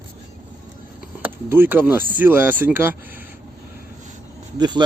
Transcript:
Дуйка в нас цілесенька.